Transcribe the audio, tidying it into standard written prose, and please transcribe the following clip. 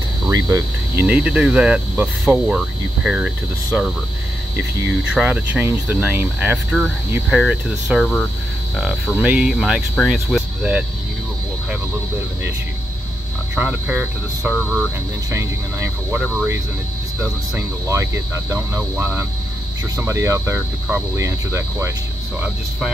Reboot. You need to do that before you pair it to the server. If you try to change the name after you pair it to the server, for me, my experience with that, you will have a little bit of an issue. Trying to pair it to the server and then changing the name, for whatever reason, it just doesn't seem to like it. I don't know why. I'm sure somebody out there could probably answer that question. So I've just found